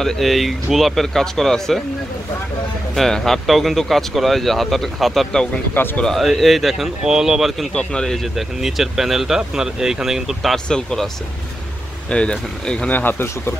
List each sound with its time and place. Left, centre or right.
0.0 s speech: centre
2.9 s speech: centre
7.7 s speech: centre
8.2 s speech: centre
10.5 s speech: centre
12.1 s speech: centre
12.9 s speech: left